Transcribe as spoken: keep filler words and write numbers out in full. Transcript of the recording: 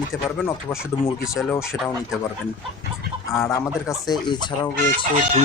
নিতে পারবেন, অথবা শুধু মুরগি চাইলেও সেটাও নিতে পারবেন। আর আমাদের কাছে এছাড়াও রয়েছে দুই।